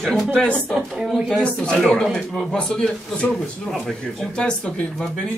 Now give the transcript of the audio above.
Un testo secondo me, posso dire solo questo, no, un testo che va benissimo.